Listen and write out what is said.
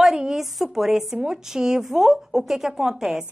Por isso, por esse motivo, o que que acontece?